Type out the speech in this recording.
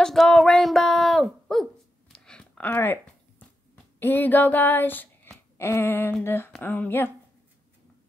Let's go, rainbow! Woo! Alright. Here you go, guys. And, yeah.